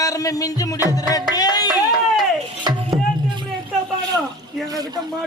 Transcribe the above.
யாருமே மிஞ்ச முடியாது. டேய். ஏடிஎம்ல எடுத்தா பணம் எங்க கிட்ட.